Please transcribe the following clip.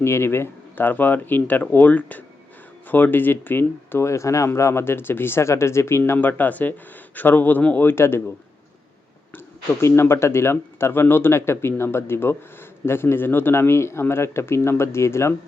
নিয়ে নেবে। তারপর enter old 4 digit pin. তো এখানে আমরা আমাদের যে ভিসা কার্ডের যে পিন নাম্বারটা আছে সর্বপ্রথম ওইটা দেব। তো পিন নাম্বারটা দিলাম। তারপর নতুন একটা পিন নাম্বার দিব। দেখেন যে নতুন আমি আমার একটা পিন নাম্বার দিয়ে দিলাম।